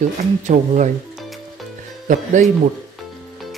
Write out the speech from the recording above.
Ăn trầu người. Gặp đây một.